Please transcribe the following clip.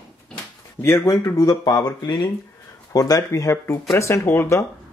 We are going to do the power cleaning. For that we have to press and hold the